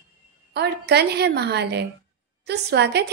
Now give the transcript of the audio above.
और कल है महालय, तो स्वागत।